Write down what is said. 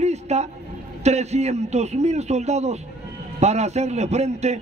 Lista 300.000 soldados para hacerle frente.